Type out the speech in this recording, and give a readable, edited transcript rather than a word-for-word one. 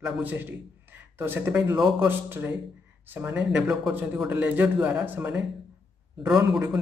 ଲାଗୁଛି ସେଠି। ତ ସେଥିପାଇଁ ଲୋ କଷ୍ଟରେ ସେମାନେ ଡେଭଲପ୍ କରିଛନ୍ତି। ଗୋଟେ ଲେଜର ଦ୍ୱାରା ସେମାନେ ଡ୍ରୋନ୍ ଗୁଡ଼ିକୁ।